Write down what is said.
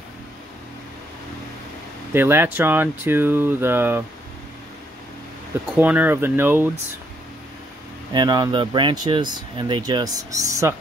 They latch on to the corner of the nodes and on the branches, and they just suck.